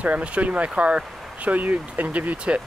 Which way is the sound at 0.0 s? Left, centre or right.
Right.